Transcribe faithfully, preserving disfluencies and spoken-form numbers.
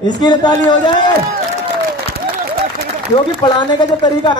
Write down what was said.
इसकी लिए ताली हो जाए, क्योंकि पढ़ाने का जो तरीका।